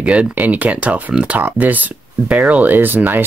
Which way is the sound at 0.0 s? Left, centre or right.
Right.